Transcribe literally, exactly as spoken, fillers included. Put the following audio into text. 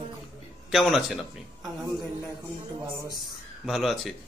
কেমন আছেন আপনি? আলহামদুলিল্লাহ, এখন একটু ভালো আছি। ভালো আছি।